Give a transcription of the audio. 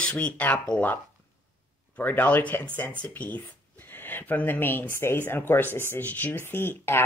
Sweet Apple up for $1.10 a piece from the Mainstays. And of course, this is Juicy